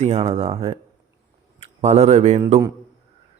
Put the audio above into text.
வளர வேண்டும்.